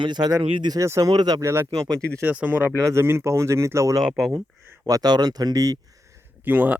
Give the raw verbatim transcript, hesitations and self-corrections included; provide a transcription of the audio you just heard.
म्हणजे साधारण वीस दिवसाच्या समोरच आपल्याला किंवा पंचवीस दिवसाच्या समोर आपल्याला जमीन पाहून, जमिनीतला ओलावा पाहून, वातावरण, थंडी किंवा.